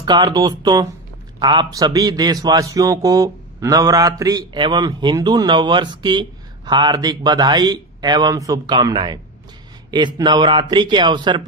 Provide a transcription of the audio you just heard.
नमस्कार दोस्तों, आप सभी देशवासियों को नवरात्रि एवं हिंदू नववर्ष की हार्दिक बधाई एवं शुभकामनाएं। इस नवरात्रि के अवसर।